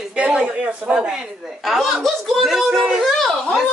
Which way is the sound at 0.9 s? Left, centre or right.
Centre.